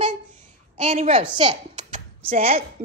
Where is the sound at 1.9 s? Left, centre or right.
Right.